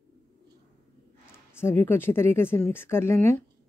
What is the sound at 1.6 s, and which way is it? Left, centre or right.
Speech, centre.